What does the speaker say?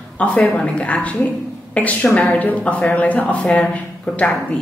Affair भनेको actually extra marital अफेयरलाई चाहिँ अफेयरको tag.